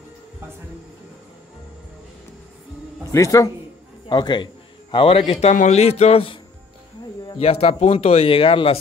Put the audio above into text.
¿Listo? Ok. Ahora que estamos listos, ya está a punto de llegar la